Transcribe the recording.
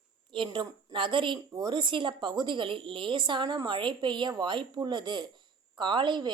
என்றும் நகரின் ஒரு சில பகுதிகளில் லேசான மழை பெய்ய வாய்ப்புள்ளது. காலை.